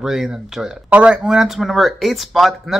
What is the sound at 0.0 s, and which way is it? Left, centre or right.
Speech, centre.